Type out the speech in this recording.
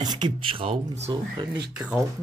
Es gibt Schrauben so, nicht Graupen.